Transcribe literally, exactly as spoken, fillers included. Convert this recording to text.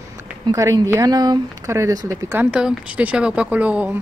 Mâncare indiană, care e destul de picantă și deși aveau pe acolo.